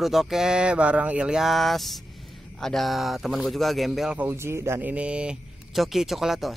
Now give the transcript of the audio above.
Toke bareng Ilyas, ada teman gue juga Gembel, Fauji, dan ini Coki Chocolatos.